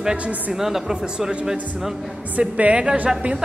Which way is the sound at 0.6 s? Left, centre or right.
Centre.